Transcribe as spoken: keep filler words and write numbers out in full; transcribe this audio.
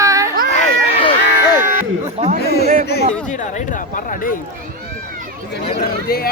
விஜய்டா, ரைட்ரா, பர்றா டேய்.